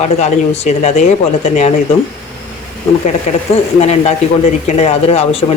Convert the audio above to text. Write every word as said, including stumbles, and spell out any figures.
കാലം യൂസ് ചെയ്യുന്നില്ല, അതേപോലെ തന്നെയാണ് ഇതും. നമുക്ക് ഇടയ്ക്കിടയ്ക്ക് ഇങ്ങനെ ഉണ്ടാക്കിക്കൊണ്ടിരിക്കേണ്ട യാതൊരു ആവശ്യമില്ല.